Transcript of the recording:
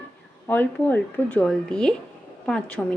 অল্প অল্প জল দিয়ে 5-6 মিনিট।